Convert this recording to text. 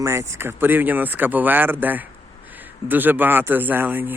Німецька, порівняно з Кабо-Верде, дуже багато зелені.